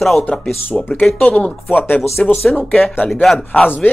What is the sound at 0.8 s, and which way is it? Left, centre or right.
Mantra, centre.